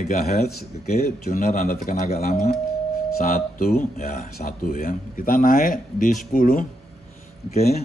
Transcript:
MHz. Oke, tuner Anda tekan agak lama. 1 ya, 1 ya. Kita naik di 10. Oke.